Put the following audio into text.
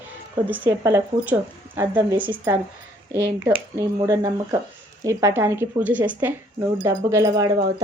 కొద్దిసేపు అలా కూర్చో, అద్దం వేసిస్తాను. ఏంటో నీ మూఢనమ్మకం. ఈ పటానికి పూజ చేస్తే నువ్వు డబ్బు గలవాడు అవుతావు.